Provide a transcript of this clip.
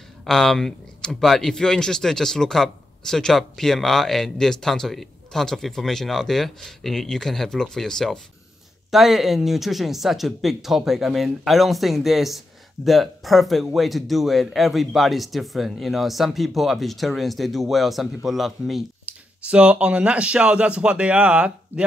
But if you're interested, just search up PMR, and there's tons of information out there, and you can have a look for yourself. Diet and nutrition is such a big topic. I mean, I don't think there's the perfect way to do it. Everybody's different. You know, some people are vegetarians, they do well. Some people love meat. So on a nutshell, that's what they are. They